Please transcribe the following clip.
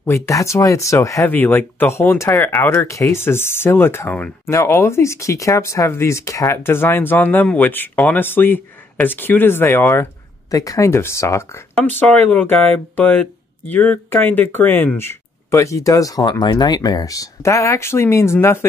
Wait, that's why it's so heavy. Like, the whole entire outer case is silicone. Now, all of these keycaps have these cat designs on them, which honestly, as cute as they are, they kind of suck. I'm sorry, little guy, but you're kinda cringe. But he does haunt my nightmares. That actually means nothing.